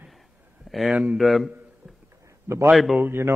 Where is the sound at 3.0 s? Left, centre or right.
Right.